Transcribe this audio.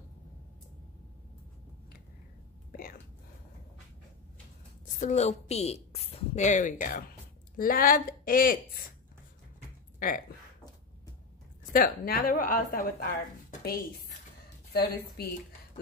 Bam. Just a little fix. There we go. Love it. All right. So now that we're all set with our base, so to speak,